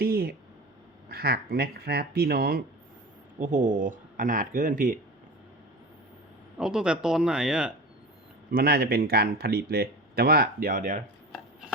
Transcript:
ตี้ หักนะครับพี่น้อง โอ้โห อนาถเกินพี่ เอาตั้งแต่ตอนไหนอะ มันน่าจะเป็นการผลิตเลย แต่ว่าเดี๋ยวเดี๋ยว